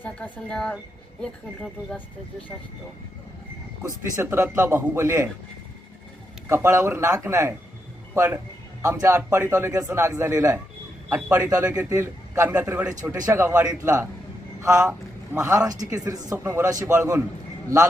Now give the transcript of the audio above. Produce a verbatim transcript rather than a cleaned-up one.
सकाळ संध्याकाळ एक लिटर दूध असतं, ज्यूस असतो. कुस्ती क्षेत्रातला बाहुबली आहे. कपाळावर नाक नाही, पण आमच्या आटपाडी तालुक्याचं नाक झालेलं आहे. आटपाडी तालुक्यातील कानकात्रेवाडी छोट्याशा गाववाडीतला हा महाराष्ट्र केसरीचं स्वप्न उराशी बाळगून लाल.